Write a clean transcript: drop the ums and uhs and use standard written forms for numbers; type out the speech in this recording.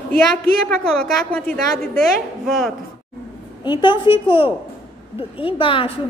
E aqui é para colocar a quantidade de votos. Então, ficou embaixo.